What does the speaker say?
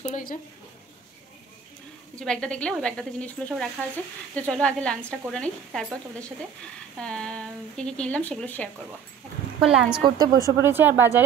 এই যে ব্যাগটা দেখলে, ওই ব্যাগটাতে জিনিসগুলো সব রাখা আছে। তো চলো আগে লাঞ্চটা করে নিই, তারপর তোমাদের সাথে কী কী কিনলাম সেগুলো শেয়ার করবো। লাঞ্চ করতে বসে পড়েছি, আর বাজারে।